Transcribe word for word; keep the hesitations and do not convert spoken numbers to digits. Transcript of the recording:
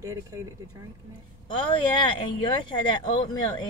Dedicated to drinking it. Oh yeah, and yours had that oatmeal in.